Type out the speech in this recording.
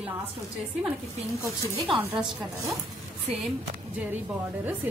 Last వచ్చేసి మనకి pink వచ్చింది, contrast colour, same zari border.